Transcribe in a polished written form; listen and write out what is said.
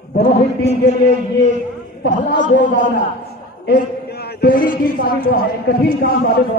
दोनों ही टीम के लिए ये पहला गोल दागना एक टेढ़ी चीज साबित हुआ है, एक कठिन काम साबित हुआ।